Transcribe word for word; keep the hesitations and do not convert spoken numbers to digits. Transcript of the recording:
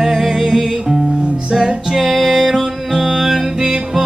Se il cielo non ti